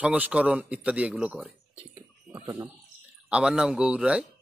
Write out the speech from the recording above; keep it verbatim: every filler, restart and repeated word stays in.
সংস্করণ ইত্যাদি এগুলো করে। ঠিক, আপনার নাম? আমার নাম গৌর রায়।